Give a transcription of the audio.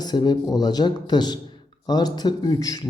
Sebep olacaktır. Artı 3.